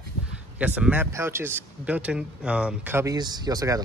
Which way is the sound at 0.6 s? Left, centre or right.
Centre.